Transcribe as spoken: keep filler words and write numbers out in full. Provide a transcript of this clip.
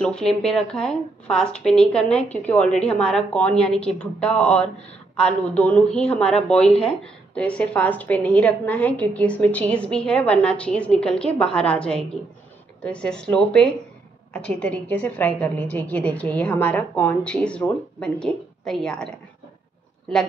Slow flame पे रखा है, फास्ट पे नहीं करना है क्योंकि ऑलरेडी हमारा कॉर्न यानी कि भुट्टा और आलू दोनों ही हमारा बॉईल है, तो इसे फास्ट पे नहीं रखना है क्योंकि इसमें चीज़ भी है, वरना चीज़ निकल के बाहर आ जाएगी। तो इसे स्लो पे अच्छी तरीके से फ्राई कर लीजिए। ये देखिए, ये हमारा कॉर्न चीज़ रोल बनके तैयार है। लग।